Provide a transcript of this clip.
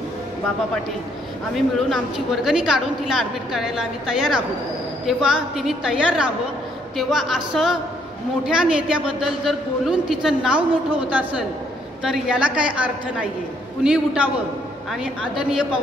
बाबा पाटील आम्ही मिळून आमची वर्गणी काढून तिला ॲडमिट करायला आम्ही तयार आहोत. तेव्हा तिने तयार राहावं. तेव्हा असं मोठ्या नेत्याबद्दल जर बोलून तिचं नाव मोठं होत असेल तर याला काय अर्थ नाही आहे. कुणी उठावं आणि आदरणीय पवार.